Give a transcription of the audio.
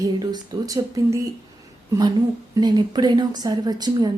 ఏడుస్తూ చెప్పింది. మను, నేను ఎప్పుడైనా ఒకసారి వచ్చి మీ